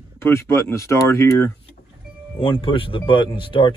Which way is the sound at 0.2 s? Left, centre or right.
Centre.